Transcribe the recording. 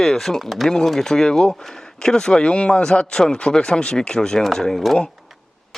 리모컨 키 두 개고 키로수가 64,932km 주행한 차량이고.